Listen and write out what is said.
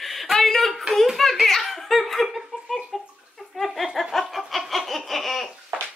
Ay, no ocupa, qué asco.